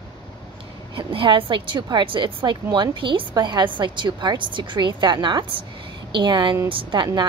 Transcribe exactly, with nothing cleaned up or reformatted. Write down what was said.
It has like two parts. It's like one piece, but has like two parts to create that knot. And that knot.